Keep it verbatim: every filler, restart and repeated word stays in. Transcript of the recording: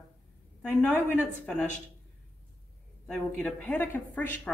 They know when it's finished, they will get a paddock of fresh grass.